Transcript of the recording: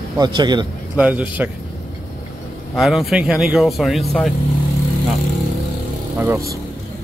Let's check it. Let's just check. I don't think any girls are inside. No, no girls.